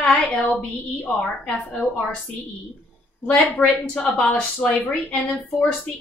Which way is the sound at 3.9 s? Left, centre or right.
Left.